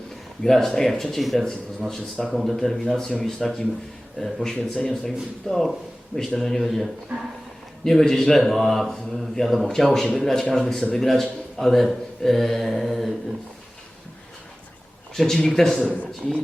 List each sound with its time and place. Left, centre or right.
0.4 s speech: centre
1.9 s speech: centre
2.2 s a man's voice: centre
15.1 s a man's voice: centre